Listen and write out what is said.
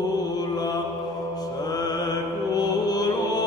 Saeculorum.